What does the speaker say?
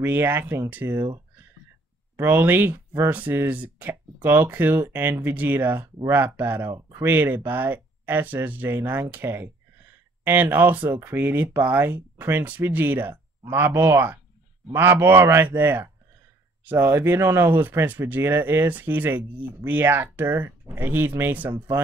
Reacting to Broly versus Goku and Vegeta rap battle, created by SSJ9K, and also created by Prince Vegeta, my boy right there. So if you don't know who Prince Vegeta is, he's a reactor, and he's made some fun.